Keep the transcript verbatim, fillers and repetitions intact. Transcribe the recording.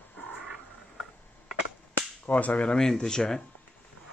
cosa veramente c'è.